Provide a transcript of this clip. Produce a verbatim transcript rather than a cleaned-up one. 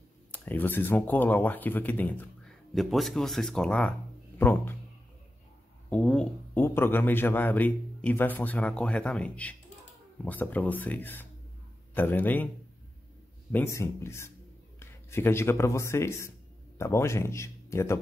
Aí vocês vão colar o arquivo aqui dentro. Depois que vocês colar, pronto. O, o programa já vai abrir e vai funcionar corretamente. Vou mostrar pra vocês. Tá vendo aí? Bem simples. Fica a dica pra vocês, tá bom, gente? E até o